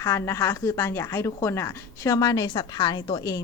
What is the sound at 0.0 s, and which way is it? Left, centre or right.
Speech, left.